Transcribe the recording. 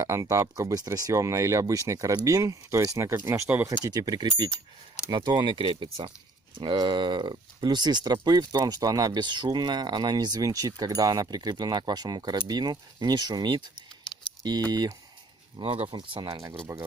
Антабка быстросъемная или обычный карабин, то есть на что вы хотите прикрепить, на то он и крепится. Плюсы стропы в том, что она бесшумная, она не звенчит, когда она прикреплена к вашему карабину, не шумит и многофункциональная, грубо говоря.